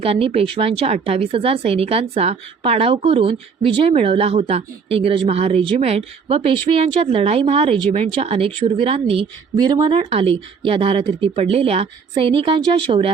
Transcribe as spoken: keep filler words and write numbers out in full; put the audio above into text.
सैनिकांनी पेशव्यांच्या अठ्ठावीस हजार सैनिकांचा पाडाव करून विजय मिळवला होता. इंग्रज महार रेजिमेंट व पेशवे यांच्यात लढाई महार रेजिमेंटच्या अनेक शूरवीरांनी वीरमरण आले. या धारातीर्थी पडलेल्या सैनिकांच्या शौर्या.